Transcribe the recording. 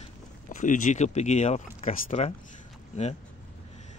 Foi o dia que eu peguei ela para castrar, né?